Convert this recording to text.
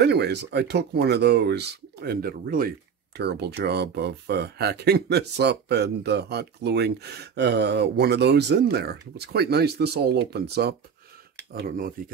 Anyways, I took one of those and did a really terrible job of hacking this up and hot gluing one of those in there. It was quite nice. This all opens up. I don't know if you can